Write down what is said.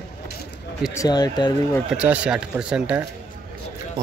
पीछे वाले टायर भी 50 से 60% है।